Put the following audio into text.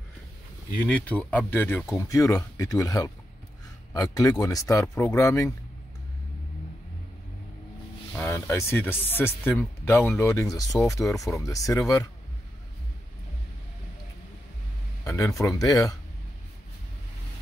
You need to update your computer, it will help. I click on start programming and I see the system downloading the software from the server, and then from there.